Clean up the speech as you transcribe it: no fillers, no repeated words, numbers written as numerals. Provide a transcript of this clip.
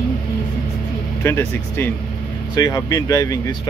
2016. 2016. So you have been driving this